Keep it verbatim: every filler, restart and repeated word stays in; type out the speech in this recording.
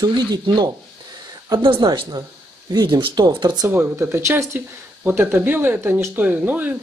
Увидеть, но однозначно видим, что в торцевой вот этой части вот это белое, это не что иное,